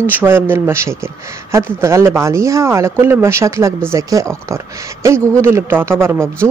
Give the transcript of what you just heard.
شوية من المشاكل، هتتغلب عليها وعلى كل مشاكلك بذكاء أكتر. الجهود اللي بتعتبر مبذولة.